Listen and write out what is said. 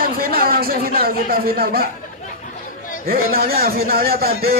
Final, langsung final, kita final, Pak. Finalnya tadi.